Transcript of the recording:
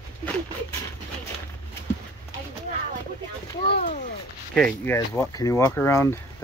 Okay, you guys, can you walk around?